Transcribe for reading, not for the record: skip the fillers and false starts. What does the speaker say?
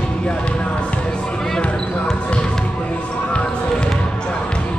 We out of nonsense, speaking out of context. People need some content. Try to keep.